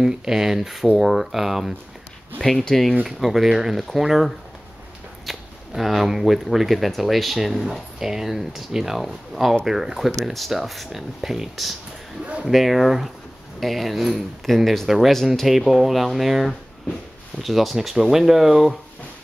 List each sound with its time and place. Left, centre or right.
0.0 s speech: centre
2.4 s speech: centre
3.2 s speech: centre
5.7 s speech: centre